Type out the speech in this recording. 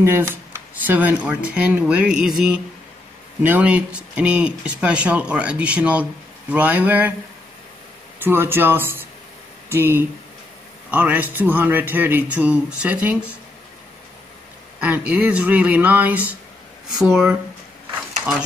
Windows 7 or 10, very easy. No need any special or additional driver to adjust the RS-232 settings, and it is really nice for.